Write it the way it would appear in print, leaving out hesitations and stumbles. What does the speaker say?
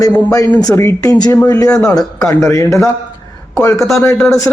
Mumbai Indians retain ചെയ്യുമോ ഇല്ലയോ എന്നാണ് കണ്ടറിയേണ്ടത്. കൊൽക്കത്ത നൈറ്റ് റൈഡേഴ്സിനെ.